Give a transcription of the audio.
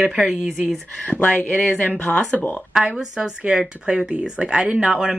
A pair of Yeezys. Like, it is impossible. I was so scared to play with these. Like, I did not want to